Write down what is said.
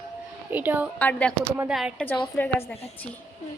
এটাও। আর দেখো তোমাদের আরেকটা জবা ফুলের গাছ দেখাচ্ছি।